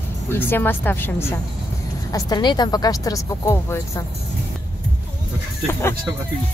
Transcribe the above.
И всем оставшимся. Остальные там пока что распаковываются.